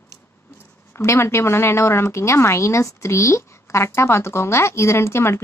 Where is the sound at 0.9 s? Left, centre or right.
Left.